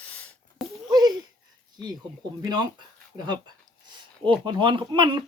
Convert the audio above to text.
โอ้ย ขี้ขมๆ พี่น้องนะครับ โอ้ ฮ้อนๆ ครับ มัน